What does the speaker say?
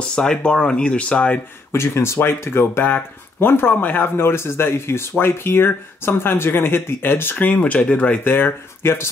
Sidebar on either side, which you can swipe to go back. One problem I have noticed is that if you swipe here, sometimes you're going to hit the edge screen, which I did right there. You have to